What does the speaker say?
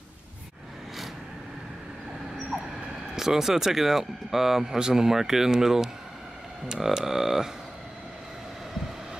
So instead of taking it out, I'm just going to mark it in the middle.